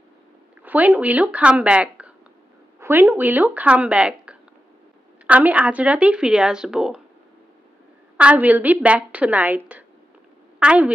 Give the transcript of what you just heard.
When will you come back? When will you come back? আমি আজ রাতেই ফিরে আসব। I will be back tonight. I